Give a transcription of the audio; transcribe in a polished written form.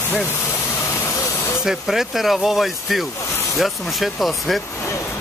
Не, се претера во овај стил. Јас сум шетал свет.